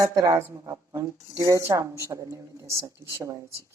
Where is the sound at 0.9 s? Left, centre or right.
Right.